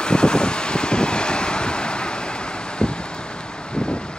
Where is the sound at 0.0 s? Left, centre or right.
Left.